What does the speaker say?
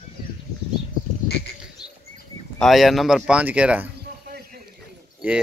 آ یار، نمبر 5 کیڑھا؟ یہ۔